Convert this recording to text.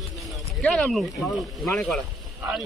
ક્યાં ગામનું? માણેકવાડા.